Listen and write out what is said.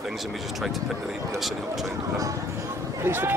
Things, and we just try to pick the right personnel to try and do that. Please.